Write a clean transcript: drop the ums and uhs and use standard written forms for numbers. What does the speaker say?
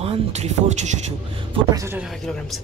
1 3 4 2 2 2 4.25 kilograms.